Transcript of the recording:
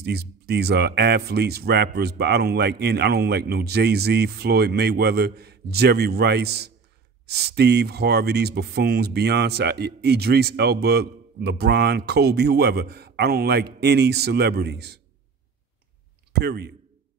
These athletes, rappers, but I don't like any. I don't like no Jay-Z, Floyd Mayweather, Jerry Rice, Steve Harvey, these buffoons, Beyoncé, Idris Elba, LeBron, Kobe, whoever. I don't like any celebrities. Period.